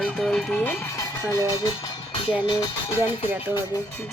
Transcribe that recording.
Toll দিয়ে ভালোভাবে জ্ঞান ফেরাতে হবে।